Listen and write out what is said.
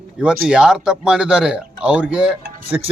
ಇವತ್ತು ಯಾರು ತಪ್ಪು ಮಾಡಿದ್ದಾರೆ ಅವ್ರಿಗೆ ಶಿಕ್ಷೆ.